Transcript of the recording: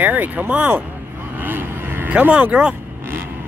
Harry, come on. Come on, girl.